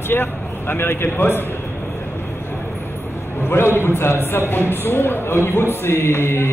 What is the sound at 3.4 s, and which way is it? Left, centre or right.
A man's voice, left.